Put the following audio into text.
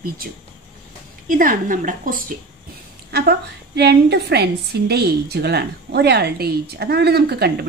Biju. ഇതാണ് നമ്മുടെ question. അപ്പോൾ രണ്ട് ഫ്രണ്ട്സിന്റെ ഏജുകളാണ്. ഒരാളുടെ ഏജ് അതാണ് നമുക്ക് കണ്ടുപിടിക്കുന്നത്.